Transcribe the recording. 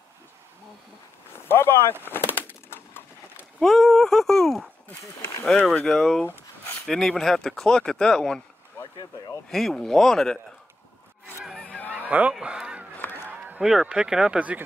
Bye-bye. Woo-hoo-hoo. There we go. Didn't even have to cluck at that one. Why can't they all? He wanted it. Well, we are picking up, as you can